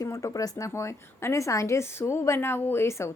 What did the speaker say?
મોટો પ્રશ્ન હોય અને સાંજે શું બનાવવું એ સૌથી.